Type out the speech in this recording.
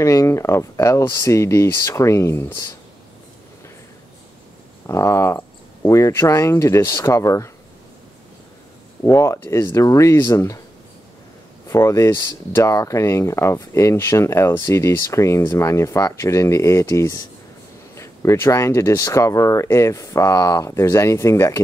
Of LCD screens. We're trying to discover what is the reason for this darkening of ancient LCD screens manufactured in the 80s. We're trying to discover if there's anything that can